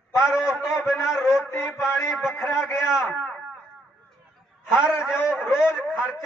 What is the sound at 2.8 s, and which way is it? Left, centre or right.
Speech, centre.